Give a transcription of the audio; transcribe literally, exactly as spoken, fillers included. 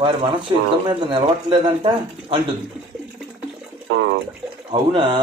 వారి మనస్సు యుద్ధం మీద నిలవట్లేదంట అంటుంది. అవునా?